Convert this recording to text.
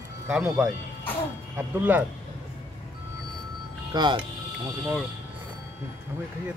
কার mobile? Abdullah. কার? আমাকে।